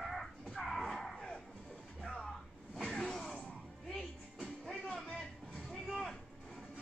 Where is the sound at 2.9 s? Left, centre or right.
Centre.